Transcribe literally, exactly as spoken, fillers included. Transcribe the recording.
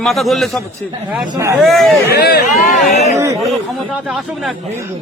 মাথা ধরলে সব। ক্ষমতা আছে, আসুক না।